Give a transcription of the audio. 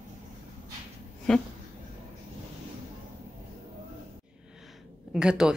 Готовь.